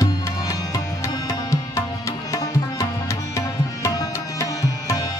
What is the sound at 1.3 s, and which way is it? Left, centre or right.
Music, left.